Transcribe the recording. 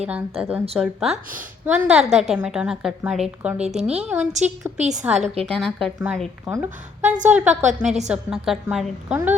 ಇರೋಂಥದ್ದು ಒಂದು ಸ್ವಲ್ಪ, ಒಂದು ಅರ್ಧ ಟೊಮೆಟೊನ ಕಟ್ ಮಾಡಿ ಇಟ್ಕೊಂಡಿದ್ದೀನಿ. ಒಂದು ಚಿಕ್ಕ ಪೀಸ್ ಆಲೂಗೆಡ್ಡೆನ ಕಟ್ ಮಾಡಿ ಇಟ್ಕೊಂಡು, ಒಂದು ಸ್ವಲ್ಪ ಕೊತ್ತಂಬರಿ ಸೊಪ್ಪನ್ನ ಕಟ್ ಮಾಡಿ ಇಟ್ಕೊಂಡು.